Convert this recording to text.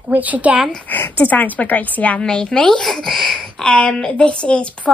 Which again, Designs by Graceann made me. This is